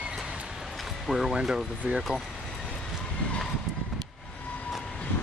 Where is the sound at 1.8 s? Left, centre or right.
Right.